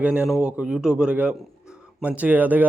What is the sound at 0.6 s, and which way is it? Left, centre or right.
Speech, centre.